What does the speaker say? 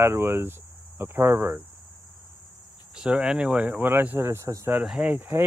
Was a pervert. So anyway, what I said is, I said, hey,